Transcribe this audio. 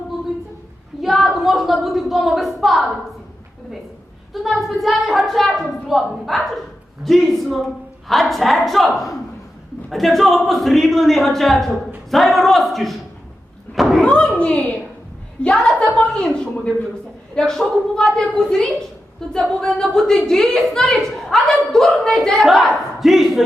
Плутаються. Як можна бути вдома без палиці? Подивись, тут навіть спеціальний гачечок зроблений, бачиш? Дійсно, гачечок. А для чого посріблений гачечок? Зайва розкіш. Ну ні. Я на це по-іншому дивлюся. Якщо купувати якусь річ, то це повинна бути дійсна річ, а не дурниця якась. Так, дійсно.